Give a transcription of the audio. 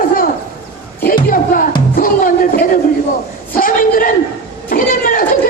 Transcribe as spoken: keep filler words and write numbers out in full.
대기업과 공무원들 배를 불리고 서민들은 피눈물로.